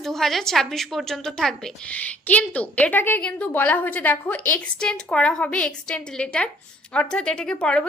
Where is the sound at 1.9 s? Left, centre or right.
Left.